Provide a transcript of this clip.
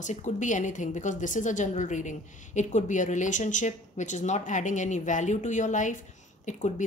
It could be anything, because this is a general reading. It could be a relationship which is not adding any value to your life. It could be